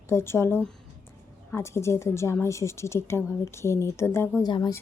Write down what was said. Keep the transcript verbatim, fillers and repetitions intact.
তো চলো, আজকে যেহেতু জামাই ষষ্ঠী, ঠিকঠাকভাবে খেয়ে নিই। তো দেখো জামাই।